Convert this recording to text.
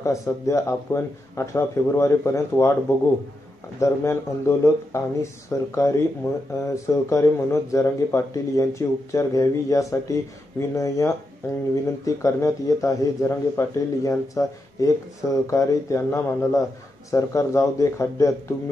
सध्या आपण 18 फेब्रुवारीपर्यंत वाट बघू. दरम्यान आंदोलक आणि सहकारी मनोज जरांगे पाटील यांची उपचार घ्यावी यासाठी विनंती करण्यात येत आहे. जरांगे पाटील यांचा एक सहकारी त्यांना म्हणाला, सरकार जाऊ दे खड्ड्यात, तुम्ही.